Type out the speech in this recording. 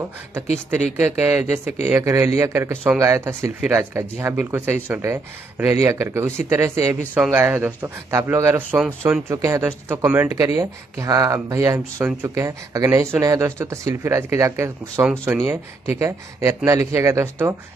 तो किस तरीके के, जैसे कि एक रेलिया करके सॉन्ग आया था शिल्पी राज का, जी हाँ बिल्कुल सही सुन रहे हैं, रेलिया करके, उसी तरह से ये भी सॉन्ग आया है दोस्तों। तो आप लोग अगर सॉन्ग सुन चुके हैं दोस्तों तो कमेंट करिए कि हाँ भैया हम सुन चुके हैं। अगर नहीं सुने हैं दोस्तों तो शिल्पी राज के जाके सॉन्ग सुनिए, ठीक है। इतना लिखिएगा दोस्तों।